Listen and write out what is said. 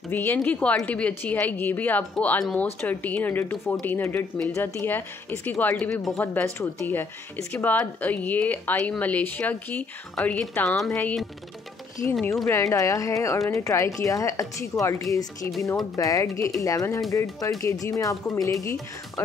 VN की quality भी अच्छी है, ये भी आपको ऑलमोस्ट 1300 टू 1400 मिल जाती है। इसकी क्वालिटी भी बहुत बेस्ट होती है। इसके बाद ये आई मलेशिया की और ये ताम है, ये न्यू ब्रांड आया है और मैंने ट्राई किया है, अच्छी क्वालिटी है इसकी भी, not bad. ये 1100 पर केजी में आपको मिलेगी। और